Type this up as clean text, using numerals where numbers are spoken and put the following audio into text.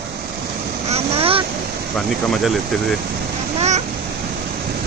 पानी का मजा लेते हुए।